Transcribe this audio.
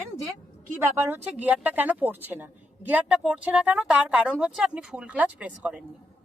যে কি ব্যাপার হচ্ছে, গিয়ারটা কেন পড়ছে না। গিয়ারটা পড়ছে না কেন, তার কারণ হচ্ছে আপনি ফুল ক্লাচ প্রেস করেননি।